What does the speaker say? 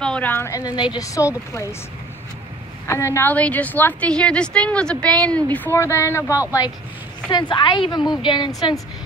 Fell down, and then they just sold the place. And then now they just left it here. This thing was abandoned before then, about like, since I even moved in and since